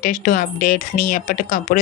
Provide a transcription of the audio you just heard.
Latest అప్డేట్స్ని ఎప్పటికప్పుడు.